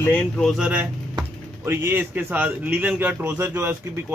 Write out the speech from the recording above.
Plane trouser है और ये इसके साथ लीलन का ट्राउज़र जो है उसकी भी।